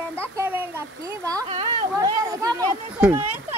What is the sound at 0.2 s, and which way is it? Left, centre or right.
Speech, centre.